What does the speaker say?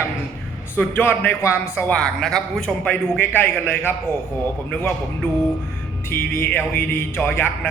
สุดยอดในความสว่างนะครับคุณผู้ชมไปดูใกล้ๆกันเลยครับ โอ้โห ผมนึกว่าผมดูทีวี LED จอยักษ์นะ